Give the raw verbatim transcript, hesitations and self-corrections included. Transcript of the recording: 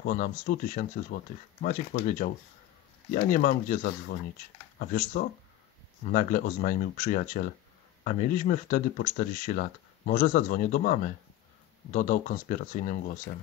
Nam stu tysięcy złotych. Maciek powiedział: ja nie mam gdzie zadzwonić. A wiesz co? Nagle oznajmił przyjaciel. A mieliśmy wtedy po czterdzieści lat. Może zadzwonię do mamy? Dodał konspiracyjnym głosem.